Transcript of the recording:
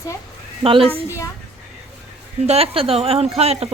ভালো হয়েছে। দাও একটা দাও, এখন খাও একটা।